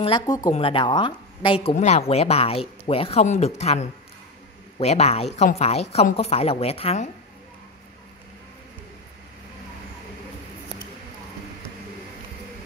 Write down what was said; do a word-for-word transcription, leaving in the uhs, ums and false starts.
Lá cuối cùng là đỏ, đây cũng là quẻ bại, quẻ không được thành. Quẻ bại không phải, không có phải là quẻ thắng.